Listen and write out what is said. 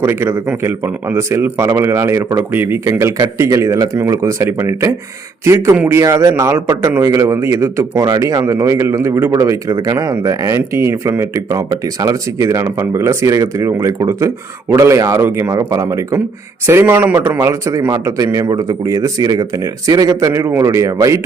குறைக்கிறதுக்கும் help பண்ணும். அந்த செல் பரவல்களால் ஏற்படக்கூடிய வீக்கங்கள், கட்டிகள் இது எல்லாத்தையுமே உங்களுக்கு வந்து சரி பண்ணிட்டு தீர்க்க முடியாத நாள்பட்ட நோய்களை வந்து எதிர்த்து போராடி அந்த நோய்கள் வந்து விடுபட வைக்கிறதுக்கான அந்த anti inflammatory properties, அழற்சிக்கு எதிரான பண்புகளை சீரகத்தண்ணீர் உங்களுக்கு கொடுத்து உடலை ஆரோக்கியமாக பராமரிக்கும். செரிமானம் மற்றும் வளர்ச்சிதை மாற்றத்தை மேம்படுத்தக்கூடியது சீரகத்தண்ணீர். சீரகத்தண்ணீர் உங்களுடைய வயிற்று